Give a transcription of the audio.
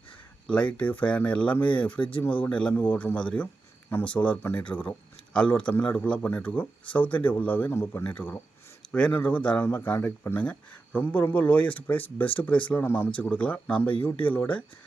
Light, fan எல்லாமே, fridge முதற்கொண்டு எல்லாமே ஓடுற மாதிரியும் நம்ம சோலார் பண்ணிகிட்ருக்குறோம். ஆல் ஓவர் தமிழ்நாடு ஃபுல்லாக பண்ணிகிட்ருக்கோம். சவுத் இந்தியா ஃபுல்லாகவே நம்ம பண்ணிகிட்ருக்குறோம். வேணுன்றவங்க தாராளமாக காண்டாக்ட் பண்ணுங்கள். ரொம்ப ரொம்ப lowest price, best ப்ரைஸில் நம்ம அமைச்சு கொடுக்கலாம். நம்ம யூடிஎல்லோட.